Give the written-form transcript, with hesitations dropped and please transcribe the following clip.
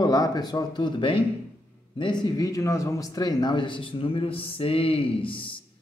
Olá pessoal, tudo bem? Nesse vídeo nós vamos treinar o exercício número 6.